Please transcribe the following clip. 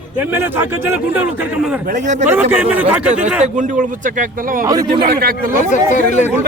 MLA ತಾಕತ್ತಿಲ್ಲ, ಗುಂಡಗಳು ಕರ್ಕೊಂಬಂದಾರೆ. ಬರ್ಬೇಕು MLA ತಾಕತ್ತಿದ್ರೆ. ರಸ್ತೆ ಗುಂಡಿಗಳು ಮುಚ್ಚಕ್ಕಾಗ್ತಲ್ಲ, ಅಭಿವೃದ್ಧಿ ಮಾಡಕ್ಕಾಗ್ತಲ್ಲ.